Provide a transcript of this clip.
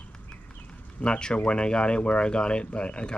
Not sure when I got it, where I got it, but I got